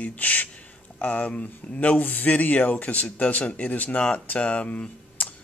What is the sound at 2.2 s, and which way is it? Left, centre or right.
Speech, left.